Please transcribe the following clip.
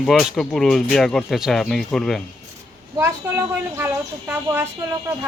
বয়স্ক পুরুষ বিয়া করতে চায়, আপনি কি করবেন? বয়স্ক লোক হইলে ভালো হতো, তা বয়স্ক লোকরা।